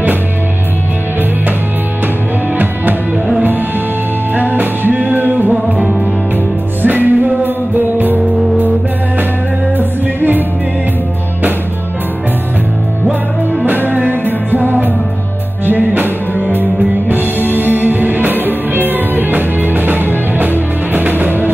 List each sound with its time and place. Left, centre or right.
2.5 s music: right
4.4 s music: right
5.8 s music: centre
6.8 s music: right
9.8 s music: right
13.7 s music: right